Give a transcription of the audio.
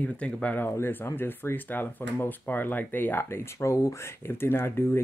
Even think about all this. I'm just freestyling for the most part. Like they out, they troll. Everything I do, they.